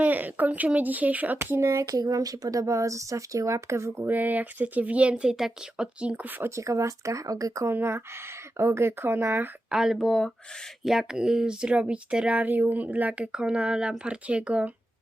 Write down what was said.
Kończymy dzisiejszy odcinek. Jak Wam się podobało, zostawcie łapkę w górę. Jak chcecie więcej takich odcinków o ciekawostkach o gekonach, albo jak zrobić terrarium dla gekona lamparciego.